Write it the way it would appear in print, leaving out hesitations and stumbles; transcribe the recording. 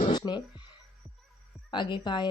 ಅಷ್ಟೇ. ಹಾಗೆ ಕಾಯಿ.